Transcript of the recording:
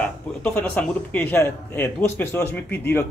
Eu tô fazendo essa muda porque já duas pessoas me pediram.